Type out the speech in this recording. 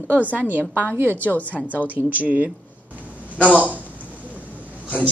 23年8月就惨遭停职。那么很。